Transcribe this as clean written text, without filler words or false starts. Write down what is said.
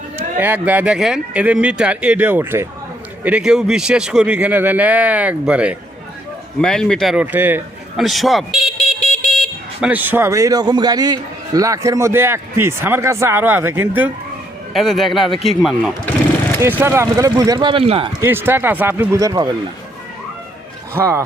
এক দেখেন এদের মিটার এটা ওঠে, এটা কেউ বিশ্বাস করবি কেন দেন, একবারে মাইল মিটার ওঠে, মানে সব, মানে সব এইরকম গাড়ি লাখের মধ্যে এক পিস। আমার কাছে আরও আছে, কিন্তু এত দেখ না, কিক মান্য স্টার্ট আপনি তাহলে বুঝতে পারবেন না, স্টার্ট আছে আপনি বুঝতে পারবেন না। হ্যাঁ।